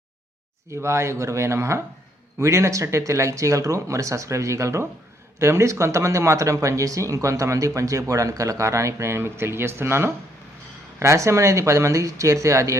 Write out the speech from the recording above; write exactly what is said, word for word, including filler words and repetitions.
శివాయ గురవే నమః. వీడియో నచ్చినట్టయితే లైక్ చేయగలరు మరియు సబ్స్క్రైబ్ చేయగలరు. రెమెడీస్ కొంతమంది మాత్రమే పనిచేసి ఇంకొంతమంది పనిచేయకపోవడానికి గల కారణాన్ని ఇప్పుడు నేను మీకు తెలియజేస్తున్నాను. రహస్యం అనేది పది మందికి చేరితే అది.